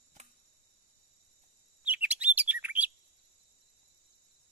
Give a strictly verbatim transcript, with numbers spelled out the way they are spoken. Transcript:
(no speech)